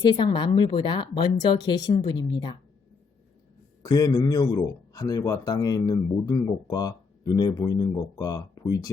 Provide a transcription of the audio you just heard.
세상 만물보다 먼저 계신 분입니다. 그의 능력으로 하늘과 땅에 있는 모든 것과 눈에 보이는 것과 보이지